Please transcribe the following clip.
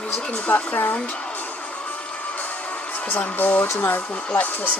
Music in the background. It's because I'm bored and I like to listen.